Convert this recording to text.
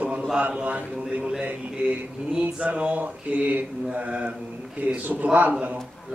Quando parlo anche con dei colleghi che minimizzano, che sottovalutano.